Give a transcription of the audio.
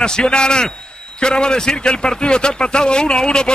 Nacional, que ahora va a decir que el partido está empatado 1-1.